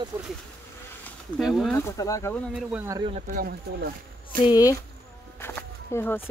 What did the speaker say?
Porque de una costalada cada uno, mira, buen arriba le pegamos este volado. Sí. Eso sí.